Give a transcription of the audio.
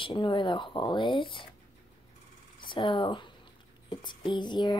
Where the hole is, so it's easier.